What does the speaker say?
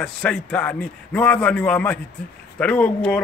Shaitani, nĩ wathani wa mahiti. Ta rĩu ũguo.